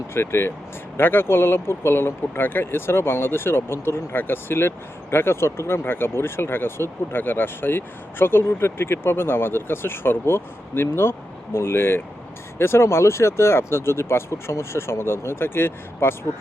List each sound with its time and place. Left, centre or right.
0.1 s speech: left